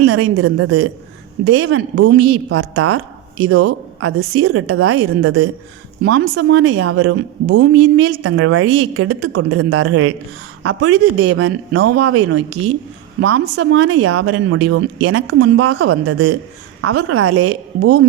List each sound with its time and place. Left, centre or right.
0.0 s a woman's voice: right
13.6 s a woman's voice: right